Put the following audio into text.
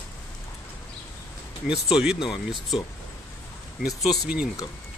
Мясцо видно вам? Мясцо. Мясцо свининка.